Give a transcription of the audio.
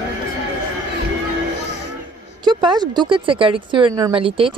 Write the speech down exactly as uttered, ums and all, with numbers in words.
Kjo Pashkë duket se ka rikthyer normalitetin.